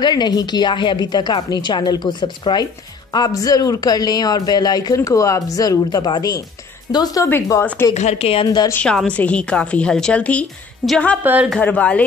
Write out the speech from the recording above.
अगर नहीं किया है अभी तक आपने चैनल को सब्सक्राइब, आप ज़रूर कर लें और बेल आइकन को आप ज़रूर दबा दें। दोस्तों, बिग बॉस के घर के अंदर शाम से ही काफ़ी हलचल थी, जहां पर घर वाले।